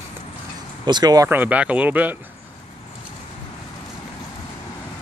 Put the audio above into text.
Let's go walk around the back a little bit.